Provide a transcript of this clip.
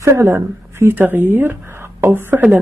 فعلا في تغيير، أو فعلا.